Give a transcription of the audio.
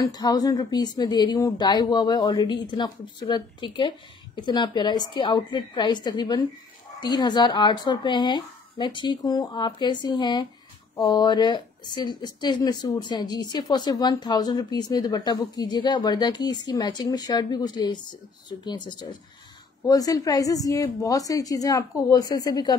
1000 rupees में दे रही हूँ। डाई हुआ हुआ है ऑलरेडी, इतना खूबसूरत, ठीक है, इतना प्यारा। इसके आउटलेट प्राइस तकरीबन 3800 रुपये हैं। मैं ठीक हूँ, आप कैसी हैं? और स्टिच में सूट्स हैं जी, सिर्फ और सिर्फ 1000 रुपीज़ में दुपट्टा बुक कीजिएगा। वर्दा की इसकी मैचिंग में शर्ट भी कुछ ले चुकी हैं sisters. Wholesale prices, ये बहुत सारी चीज़ें आपको होलसेल से भी कम।